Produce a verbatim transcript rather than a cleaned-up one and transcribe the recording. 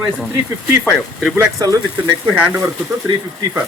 Price three fifty five triple XL with neck hand work తో three fifty five.